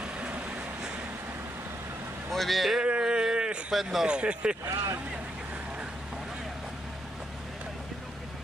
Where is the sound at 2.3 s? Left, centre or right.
Centre.